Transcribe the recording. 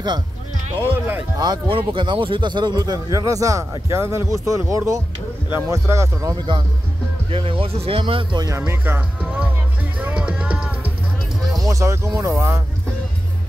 Todo light. Ah, qué bueno, porque andamos ahorita cero gluten. Miren, raza, aquí anda el gusto del gordo en la muestra gastronómica. Y el negocio se llama Doña Mica. Vamos a ver cómo nos va.